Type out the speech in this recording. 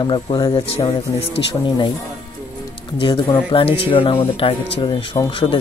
আমরা কোথায় যাচ্ছি, আমাদের কোনো স্টেশনই নাই। যেহেতু কোনো প্ল্যানই ছিল না, আমাদের টার্গেট ছিল যে সংসদে।